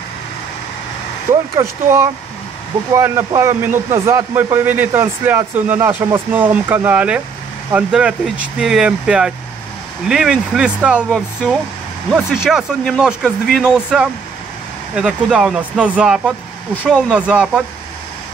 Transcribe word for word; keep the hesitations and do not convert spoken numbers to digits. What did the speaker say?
Только что, буквально пару минут назад, мы провели трансляцию на нашем основном канале Андре три четыре эм пять. Ливень хлестал вовсю, но сейчас он немножко сдвинулся. Это куда у нас? На запад. Ушел на запад.